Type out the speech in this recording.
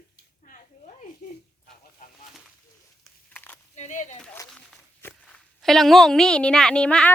เฮ้ยละโงงนี่นี่นะนี่มาเอา